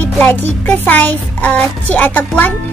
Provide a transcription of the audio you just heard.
Lah jika saiz cik atau puan.